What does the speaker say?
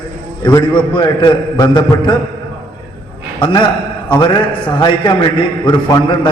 വെടിവെപ്പുമായിട്ട് ബന്ധപ്പെട്ട് അന്ന് അവരെ സഹായിക്കാൻ വേണ്ടി ഒരു ഫണ്ട്.